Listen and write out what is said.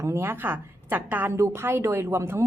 เนี้ยค่ะ จากการดูไพ่โดยรวมทั้ง